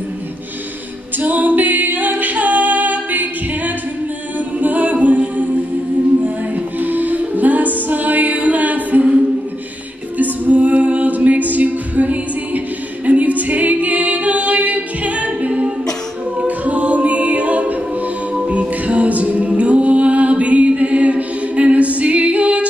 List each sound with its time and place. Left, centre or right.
1.2 s a capella: right
4.6 s music: right
6.8 s music: right
10.1 s music: right
16.3 s a capella: right
18.5 s music: right